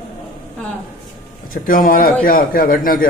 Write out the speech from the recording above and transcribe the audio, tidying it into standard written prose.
हाँ। अच्छा, क्यों मारा? क्या क्या घटना क्या?